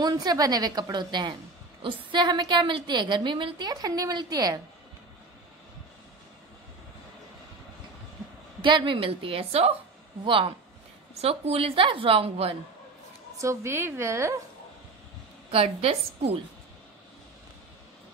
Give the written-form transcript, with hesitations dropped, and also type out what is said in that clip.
ऊन से बने हुए कपड़े होते हैं, उससे हमें क्या मिलती है? गर्मी मिलती है, ठंडी मिलती है? गर्मी मिलती है। So warm. So cool is the wrong one. So we will cut this cool.